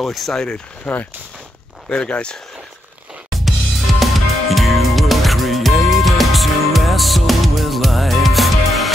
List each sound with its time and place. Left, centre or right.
0.0 s speech: centre
0.9 s speech: left
2.0 s speech: left
3.4 s music: centre